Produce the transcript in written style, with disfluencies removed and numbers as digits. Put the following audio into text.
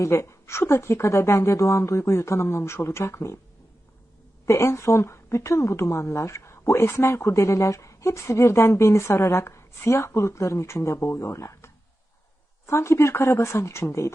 Şu dakikada bende doğan duyguyu tanımlamış olacak mıyım? Ve en son bütün bu dumanlar, bu esmer kurdeleler hepsi birden beni sararak siyah bulutların içinde boğuyorlardı. Sanki bir karabasan içindeydim.